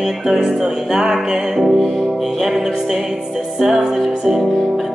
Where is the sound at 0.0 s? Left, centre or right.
Centre.